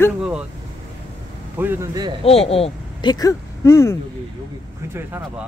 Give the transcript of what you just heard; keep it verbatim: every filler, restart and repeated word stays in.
그런 거 보여줬는데 어, 어. 데크? 응. 여기 여기 근처에 사나 봐.